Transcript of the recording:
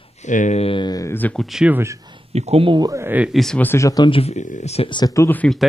executivas e se vocês já estão, se é tudo fintech.